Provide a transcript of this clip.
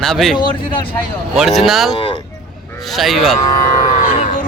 Navi. Original Sahiwal. Original Sahiwal.